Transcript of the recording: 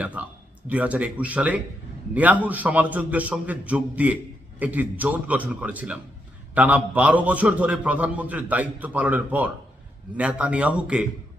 নেতা। 2021 সালে নিয়াহুর সমালোচকদের সঙ্গে যোগ দিয়ে একটি জোট গঠন করেছিলেন। টানা 12 বছর ধরে প্রধানমন্ত্রীর দায়িত্ব পালনের পর নেতানিয়াহুকে